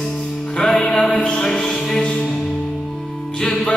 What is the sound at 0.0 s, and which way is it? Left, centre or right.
Music, centre.